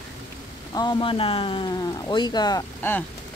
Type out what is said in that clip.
어머나, 오이가.